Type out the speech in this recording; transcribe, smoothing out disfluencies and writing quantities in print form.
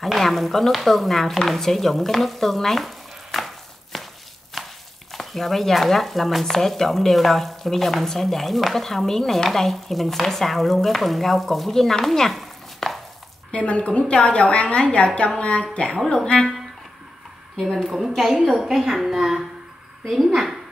Ở nhà mình có nước tương nào thì mình sử dụng cái nước tương nấy. Rồi bây giờ á, là mình sẽ trộn đều rồi. Thì bây giờ mình sẽ để một cái thau miếng này ở đây, thì mình sẽ xào luôn cái phần rau củ với nấm nha. Thì mình cũng cho dầu ăn á, vào trong chảo luôn ha. Thì mình cũng cháy luôn cái hành tím nè.